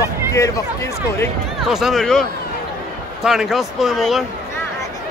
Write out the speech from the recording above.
Vakker, vakker skåring. Torstein Bjørgo, terningkast på det målet.